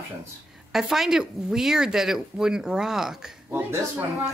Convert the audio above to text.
Options. I find it weird that it wouldn't rock. Well, this one.